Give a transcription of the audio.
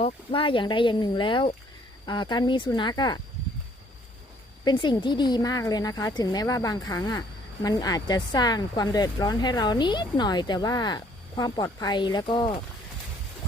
ว่าอย่างใดอย่างหนึ่งแล้ว การมีสุนัขอ่ะ เป็นสิ่งที่ดีมากเลยนะคะ ถึงแม้ว่าบางครั้งอ่ะมันอาจจะสร้างความเดือดร้อนให้เรานิดหน่อย แต่ว่าความปลอดภัยแล้วก็